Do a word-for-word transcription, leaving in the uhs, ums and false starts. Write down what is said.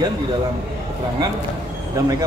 Di dalam keterangan dan mereka.